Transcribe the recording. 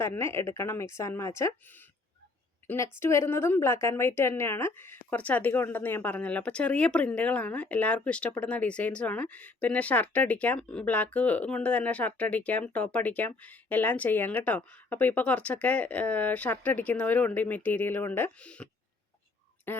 തന്നെ എടുക്കണം, mix and match. Next വരുന്നതും black and white തന്നെയാണ്. കുറച്ചധികം ഉണ്ടെന്ന് ഞാൻ പറഞ്ഞല്ലോ. അപ്പോൾ ചെറിയ പ്രിന്റുകളാണ്, എല്ലാവർക്കും ഇഷ്ടപ്പെടുന്ന ഡിസൈൻസുമാണ്. പിന്നെ ഷർട്ട് അടിക്കാം, ബ്ലാക്ക് കൊണ്ട് തന്നെ ഷർട്ട് അടിക്കാം, ടോപ്പ് അടിക്കാം, എല്ലാം ചെയ്യാം കേട്ടോ. അപ്പോൾ ഇപ്പോൾ കുറച്ചൊക്കെ ഷർട്ട് അടിക്കുന്നവരും ഉണ്ട് ഈ മെറ്റീരിയൽ കൊണ്ട്.